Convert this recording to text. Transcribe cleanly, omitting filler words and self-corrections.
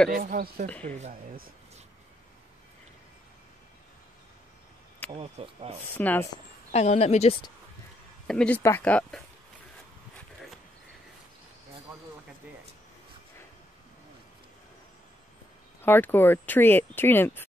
Oh, how slippery that is. Oh, what's up? Oh, Snaz. Hang on, let me just back up. Yeah, I look like a dick. Hardcore tree nymph.